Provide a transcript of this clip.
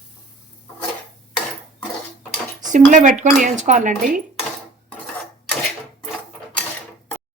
సిమ్లో పెట్టుకొని వేయించుకోవాలండి.